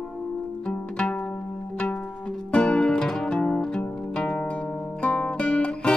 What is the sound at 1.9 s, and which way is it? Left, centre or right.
Music, left.